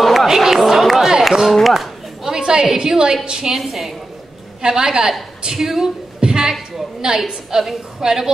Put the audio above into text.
Thank you so much. Let me tell you, if you like chanting, have I got two packed nights of incredible